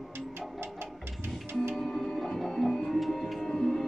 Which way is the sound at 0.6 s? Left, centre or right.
Right.